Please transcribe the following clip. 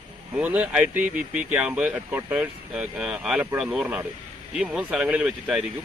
3 ITBP camp headquarters Alappuzha Nooranad. ഈ 3 സ്ഥലങ്ങളിൽ വെച്ചിട്ടായിരിക്കും.